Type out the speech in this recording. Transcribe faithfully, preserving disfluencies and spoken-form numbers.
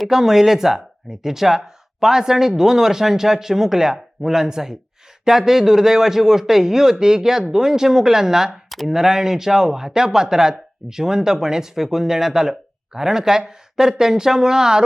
एका महिलेचा आणि तिच्या पाच आणि दोन वर्षांच्या चिमुकल्या मुलांचाही. त्यातही दुर्दैवाची गोष्ट ही होती की या दोन चिमुकल्यांना इंद्रायणीच्या वाहत्या पात्रात जिवंतपणेच फेकून देण्यात आलं. कारण काय, तर त्यांच्यामुळं.